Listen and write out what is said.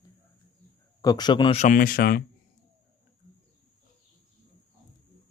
કક્ષકનું સંમિશ્રણ.